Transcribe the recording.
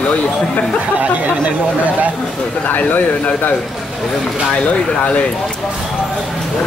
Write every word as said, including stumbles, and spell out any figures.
លុយ នៅលក់នៅតែ ស្ដាយលុយនៅទៅវាមិនស្ដាយលុយទៅដើរលេង។